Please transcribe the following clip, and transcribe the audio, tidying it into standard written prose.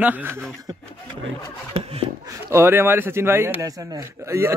ना। और ये हमारे सचिन भाई, लहसुन है।